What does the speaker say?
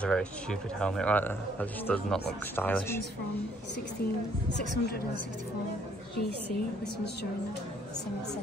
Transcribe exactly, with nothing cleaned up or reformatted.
A very stupid helmet right there. That just does not look stylish. This one's from sixteen, six hundred sixty-four B C. This one's during the seventh century.